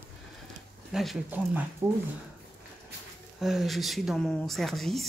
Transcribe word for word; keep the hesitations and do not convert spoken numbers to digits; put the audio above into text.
Là, je vais prendre ma pause. Euh, je suis dans mon service.